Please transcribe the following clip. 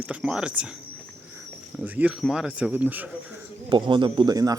Та хмариться. З гір хмариться, видно, що погода буде інакша.